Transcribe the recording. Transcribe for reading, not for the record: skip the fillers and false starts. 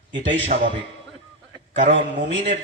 এটাই স্বাভাবিক। কারণ মুমিনের।